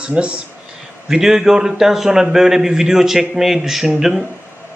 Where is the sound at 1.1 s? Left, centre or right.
Centre.